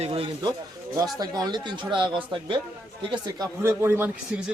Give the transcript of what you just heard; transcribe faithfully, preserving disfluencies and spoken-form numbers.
এগুলো কিন্তু গজ থাকবে অনলি তিনশো টাকা গজ থাকবে, ঠিক আছে? কাপড়ের পরিমাণ কিছু কিছু।